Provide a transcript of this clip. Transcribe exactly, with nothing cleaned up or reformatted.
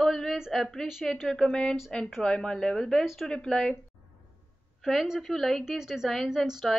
Always appreciate your comments and try my level best to reply. Friends, if you like these designs and styles,